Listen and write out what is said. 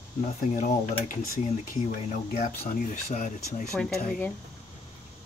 Nothing at all that I can see in the keyway. No gaps on either side. It's nice and Point at it tight. again.